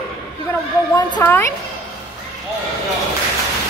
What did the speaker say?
You're gonna go one time.